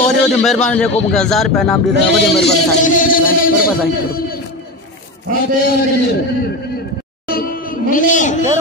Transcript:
وڏي وڏي مهرباني جيڪو مونکي 1000 روپيا انعام ڏئي رهيو، وڏي مهرباني سائين. سائين قرب سائين قرب.